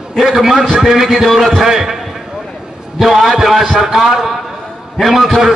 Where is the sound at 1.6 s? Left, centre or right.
Centre.